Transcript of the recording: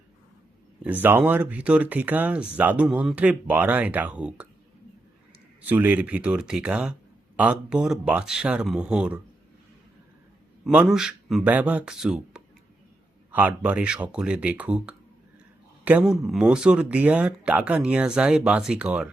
জামার ভিতর থিকা জাদু মন্ত্রে বাড়ায় ডাহুক, চুলের ভিতর থিকা আকবর বাদশার মোহর। মানুষ ব্যাবাক চুপ, হাটবারে সকলে দেখুক কেমন মোচড় দিয়া টাকা নিয়া যায় বাজিকর।